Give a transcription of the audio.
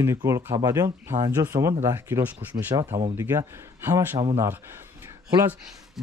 Никол Қабадиён 50 сомон раҳкирош хуш мешавад, тамом, дига ҳамаш ҳамун нарх. Хулас.